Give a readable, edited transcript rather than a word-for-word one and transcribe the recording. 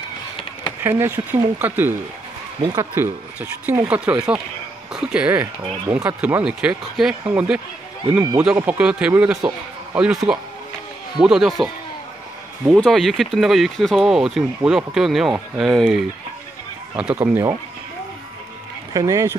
펜의 슈팅 몬카트. 자, 슈팅 몬카트라고 해서 크게 몬카트만 이렇게 크게 한 건데 얘는 모자가 벗겨서 대벌이가 됐어. 아, 이럴 수가. 모자 어디 갔어? 모자가 이렇게 했던 애가 이렇게 돼서 지금 모자가 벗겨졌네요. 에이, 안타깝네요. 펜의